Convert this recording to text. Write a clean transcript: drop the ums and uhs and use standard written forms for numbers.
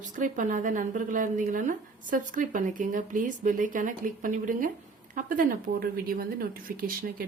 Subscribe பண்ணாத நண்பர்களாக இருந்தீங்கன்னா சப்ஸ்கிரைப் பண்ணிக்கோங்க. ப்ளீஸ் பெல் ஐக்கானை கிளிக் பண்ணி விடுங்க. அப்போ தான் நான் போடுற வீடியோ வந்து நோட்டிஃபிகேஷனை.